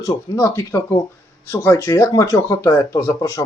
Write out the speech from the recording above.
Na TikToku. Słuchajcie, jak macie ochotę, to zapraszam.